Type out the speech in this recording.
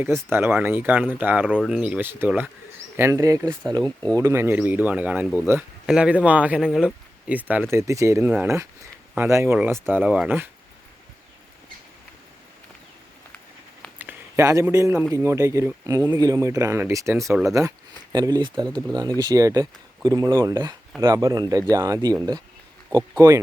Acre സ്ഥലമാണ്. ഈ കാണുന്ന ടാർ റോഡിന് ഇരുവശത്തുള്ള 2.5 ഏക്കർ സ്ഥലവും ഓടുമേഞ്ഞൊരു വീടുമാണ് കാണാൻ പോകുന്നത്. എല്ലാവിധ വാഹനങ്ങളും ഈ സ്ഥലത്ത് എത്തിച്ചേരുന്നതാണ്. ആദായമുള്ള സ്ഥലമാണ്. രാജമുടിയിൽ നമുക്ക് ഇങ്ങോട്ടേക്കൊരു 3 കിലോമീറ്ററാണ് ഡിസ്റ്റൻസ് ഉള്ളത്. നിലവിൽ ഈ സ്ഥലത്ത് പ്രധാന കൃഷിയായിട്ട് കുരുമുളകുണ്ട്, റബ്ബറുണ്ട്, ജാതിയുണ്ട്, കൊക്കോയുണ്ട്.